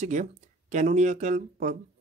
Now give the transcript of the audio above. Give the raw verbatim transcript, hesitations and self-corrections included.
গিয়ে ক্যানোনিক্যাল।